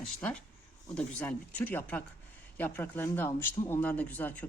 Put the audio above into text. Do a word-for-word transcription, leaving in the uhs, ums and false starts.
Arkadaşlar. O da güzel bir tür. Yaprak yapraklarını da almıştım. Onlar da güzel kök.